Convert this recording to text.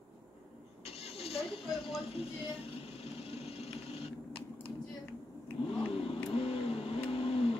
좀 더 해줄 거예요, 뭐, 김치. 김치. 어?